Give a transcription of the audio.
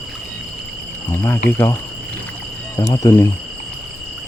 เอามาคือเก่า แต่มาตัวหนึ่ง